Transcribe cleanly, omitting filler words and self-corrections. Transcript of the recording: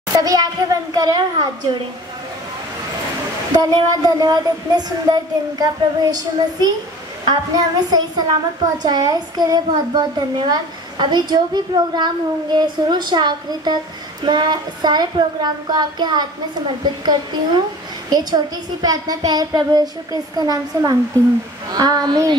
सभी आंखें बंद करें और हाथ जोड़ें। धन्यवाद, धन्यवाद इतने सुंदर दिन का प्रभु यीशु मसीह, आपने हमें सही सलामत पहुंचाया, इसके लिए बहुत बहुत धन्यवाद। अभी जो भी प्रोग्राम होंगे शुरू से आखिरी तक मैं सारे प्रोग्राम को आपके हाथ में समर्पित करती हूँ। ये छोटी सी प्रार्थना प्यारे प्रभु यीशु क्रिस्त के नाम से मांगती हूँ, आमीन।